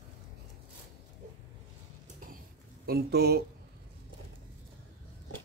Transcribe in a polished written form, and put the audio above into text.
Untuk.